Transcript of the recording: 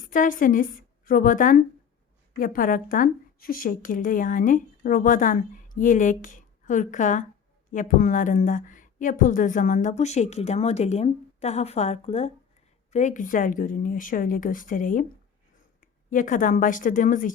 İsterseniz robadan yaparaktan şu şekilde, yani robadan yelek, hırka yapımlarında yapıldığı zaman da bu şekilde modelim daha farklı ve güzel görünüyor. Şöyle göstereyim. Yakadan başladığımız için.